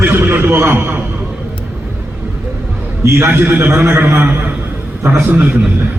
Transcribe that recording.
മുന്നോട്ട് പോകാം. ഈ രാജ്യത്തിന്റെ ഭരണഘടന തടസ്സം നിൽക്കുന്നില്ല.